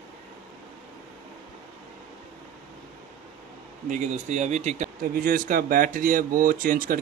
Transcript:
देखिए दोस्तों ये अभी ठीक ठाक। तो अभी जो इसका बैटरी है वो चेंज कर।